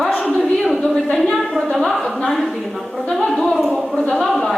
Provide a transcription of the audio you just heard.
Вашу довіру до видання продала одна людина. Продала дорого, продала владі.